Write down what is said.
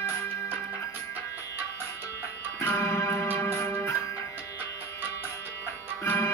(no speech)